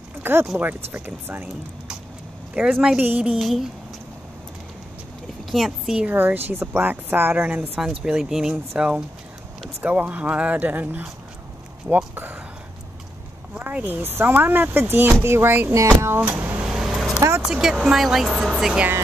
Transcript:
Good Lord, it's freaking sunny. There's my baby. If you can't see her, she's a black Saturn and the sun's really beaming, so let's go ahead and walk. Alrighty, so I'm at the DMV right now, about to get my license again.